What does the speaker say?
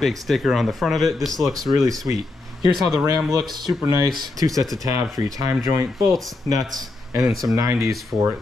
Big sticker on the front of it. This looks really sweet. Here's how the ram looks, super nice. Two sets of tabs for your time joint, bolts, nuts, and then some 90s for